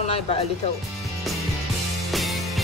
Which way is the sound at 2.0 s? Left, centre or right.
Centre.